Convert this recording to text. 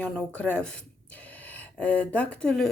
Krew. Daktyl.